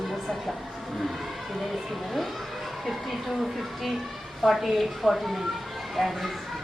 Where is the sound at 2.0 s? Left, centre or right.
Centre.